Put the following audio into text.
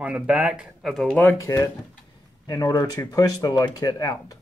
on the back of the lug kit in order to push the lug kit out.